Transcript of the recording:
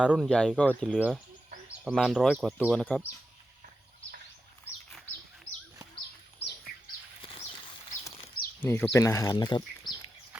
รุ่นใหญ่ก็จะเหลือ ประมาณ100 กว่าตัวนะครับ นี่ก็เป็นอาหารนะครับ